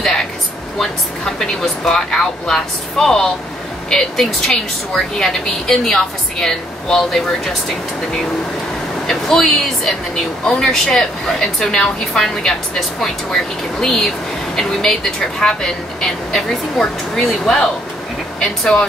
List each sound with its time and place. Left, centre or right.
0.7 s speech: centre
9.0 s speech: centre